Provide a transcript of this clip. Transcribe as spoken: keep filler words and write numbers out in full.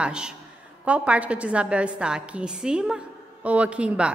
Qual parte que a tia Isabel está? Aqui em cima ou aqui embaixo?